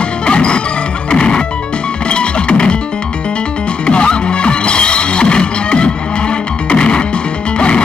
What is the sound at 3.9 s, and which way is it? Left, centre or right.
Music, left.